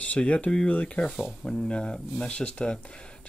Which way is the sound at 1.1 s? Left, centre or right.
Centre.